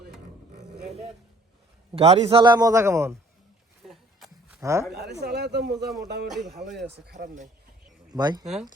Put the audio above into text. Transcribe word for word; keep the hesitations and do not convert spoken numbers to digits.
গাড়ি চালায় মজা কেমন? হ্যাঁ, গাড়ি চালায় তো মজা মোটামুটি ভালোই আছে, খারাপ নাই। ভাই। হ্যাঁ।